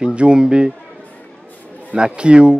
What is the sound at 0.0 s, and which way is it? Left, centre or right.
Speech, right.